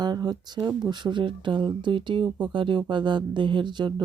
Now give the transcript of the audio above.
আর হচ্ছে মসুরের ডাল, দুইটি উপকারী উপাদান দেহের জন্য।